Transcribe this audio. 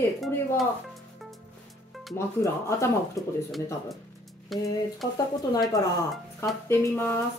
これは枕、頭置くとこですよね、多分。使ったことないから使ってみます。